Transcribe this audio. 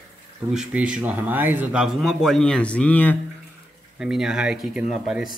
Para os peixes normais, eu dava uma bolinhazinha. A minha raia aqui que não apareceu.